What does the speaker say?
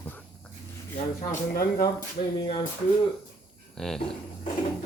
งานช่างทั้งนั้นครับ ไม่มีงานซื้อ นี่